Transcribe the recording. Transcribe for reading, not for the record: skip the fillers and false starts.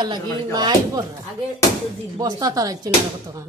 লাগি মাইর কররা। বস্তা তাড়াইছে না কতক্ষণ।